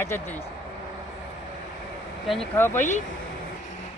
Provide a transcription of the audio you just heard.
જ નહીં. તને ખબર પડી?